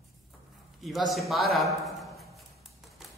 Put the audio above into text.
Y va a separar.